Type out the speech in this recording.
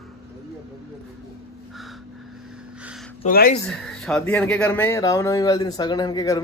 तो गाइस शादी है इनके घर में, रामनवमी वाले दिन सगन है इनके घर।